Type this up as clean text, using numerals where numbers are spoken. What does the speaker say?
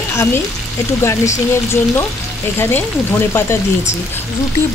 আমি একটু গার্নিশিংয়ের জন্য এখানে ধনেপাতা দিয়েছি। রুটি।